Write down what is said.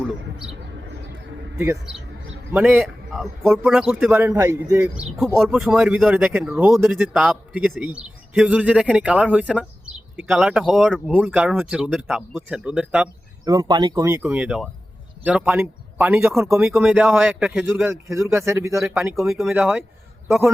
ঠিক আছে, মানে কল্পনা করতে পারেন ভাই যে খুব অল্প সময়ের ভিতরে দেখেন রোদের যে তাপ, ঠিক আছে, এই খেজুর যে দেখেন এই কালার হয়েছে না, এই কালারটা হওয়ার মূল কারণ হচ্ছে রোদের তাপ, বুঝছেন? রোদের তাপ এবং পানি কমিয়ে কমিয়ে দেওয়া। যেন পানি পানি যখন কমিয়ে কমিয়ে দেওয়া হয় একটা খেজুর গাছের ভিতরে পানি কমিয়ে কমিয়ে দেওয়া হয়, তখন।